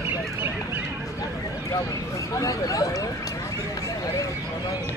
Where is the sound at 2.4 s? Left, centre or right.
Left.